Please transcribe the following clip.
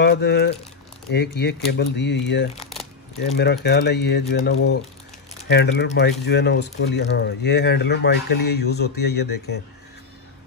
बाद एक ये केबल दी हुई है, ये मेरा ख्याल है ये जो है ना वो हैंडलर माइक जो है ना उसको लिए, हाँ ये हैंडलर माइक के लिए यूज़ होती है। ये देखें।